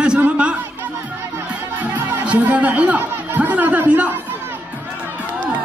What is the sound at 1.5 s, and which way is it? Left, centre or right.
Music, centre.